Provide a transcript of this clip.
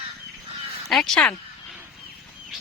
Action.